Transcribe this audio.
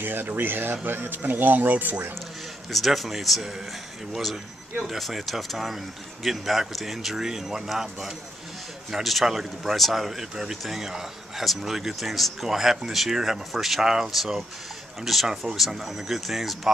You had to rehab, but it's been a long road for you. It was definitely a tough time and getting back with the injury and whatnot, but I just try to look at the bright side of it, everything. I had some really good things go happen this year. I had my first child, so I'm just trying to focus on the good things.